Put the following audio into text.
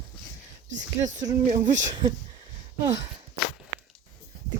Bisiklet sürülmüyormuş. Ah.